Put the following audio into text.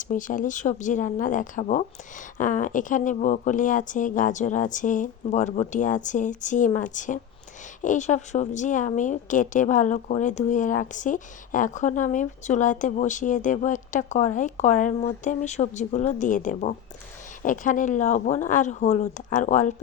মিশালি সবজি রান্না দেখাবো। এখানে ব্রোকলি আছে, গাজর আছে, বরবটি আছে, সিম আছে। এই সব সবজি আমি কেটে ভালো করে ধুয়ে রাখছি। এখন আমি চুলাতে বসিয়ে দেব একটা কড়াই। কড়াইয়ের মধ্যে আমি সবজিগুলো দিয়ে দেব। এখানে লবণ আর হলুদ আর অল্প।